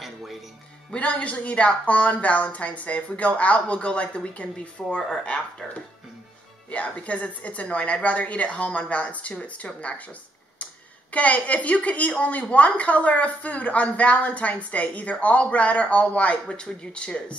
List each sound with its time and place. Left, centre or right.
0.0 s music: centre
0.9 s speech: left
6.7 s speech: left